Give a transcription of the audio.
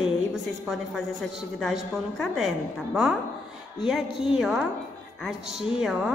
Vocês podem fazer essa atividade pôr no caderno, tá bom? E aqui, ó, a tia, ó.